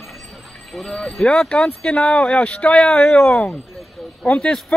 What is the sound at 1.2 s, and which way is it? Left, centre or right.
Speech, centre.